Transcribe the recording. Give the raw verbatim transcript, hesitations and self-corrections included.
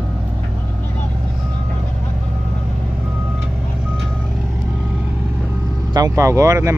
Tá um pau agora, né?